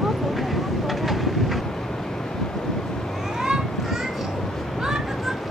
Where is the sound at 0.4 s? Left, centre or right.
Centre.